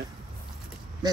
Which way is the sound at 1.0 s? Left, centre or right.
Centre.